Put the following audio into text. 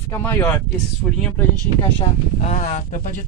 Fica maior. Esses furinhos pra gente encaixar a tampa de